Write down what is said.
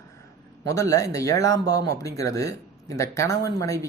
முதல்ல இந்த ஏழாம் பாவம் அப்படிங்கிறது இந்த கணவன் மனைவி.